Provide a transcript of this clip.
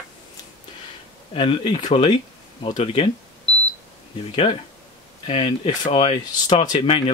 And equally, I'll do it again. Here we go. And if I start it manually,